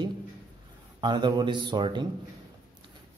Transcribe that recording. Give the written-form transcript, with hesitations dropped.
Another one is sorting.